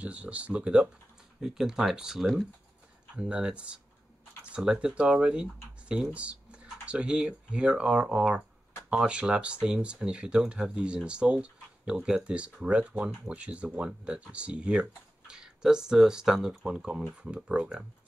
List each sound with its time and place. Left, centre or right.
0.0 s speech: centre